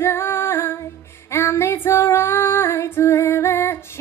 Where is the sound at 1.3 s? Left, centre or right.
Left.